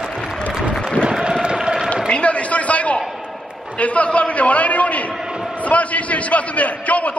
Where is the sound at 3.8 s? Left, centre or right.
Left.